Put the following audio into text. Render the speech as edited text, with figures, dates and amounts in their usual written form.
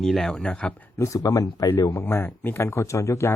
นี้แล้วนะครับ รู้สึกว่ามันไปเร็วมากๆ มีการโคจรยกย้าย